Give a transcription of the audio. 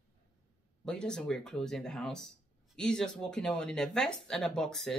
But he doesn't wear clothes in the house. He's just walking around in a vest and a boxer.